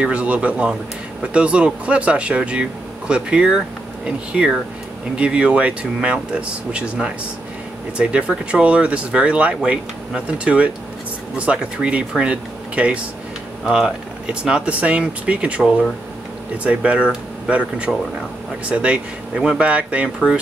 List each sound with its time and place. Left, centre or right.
0.0 s speech: centre
19.3 s speech: centre
19.6 s speech: centre